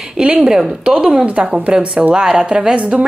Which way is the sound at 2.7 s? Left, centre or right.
Right.